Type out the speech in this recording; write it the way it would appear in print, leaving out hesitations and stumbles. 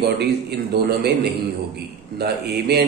इन दोनों में नहीं होगी, ना ए में।